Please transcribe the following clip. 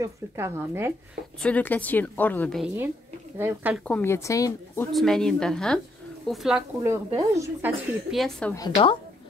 في الكراميل 39 و 40، غيبقى لكم 280 درهم. وفي la couleur beige بقات فيه pièce وحده.